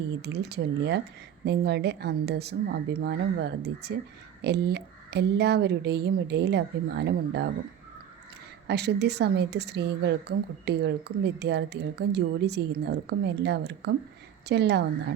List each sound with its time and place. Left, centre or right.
0.2 s a woman's voice: right
8.6 s a woman's voice: right